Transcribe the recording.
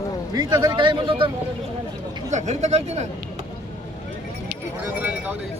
मी तर जरी काही म्हणलो तर तुझ्या घरी तर कळते ना.